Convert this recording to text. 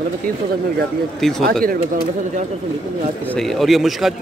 मतलब 300 तक में जाती है। 300 तक। रेट बता रहा हूँ, वैसे तो 400 बिल्कुल नहीं, आज सही है। और ये मुश्का?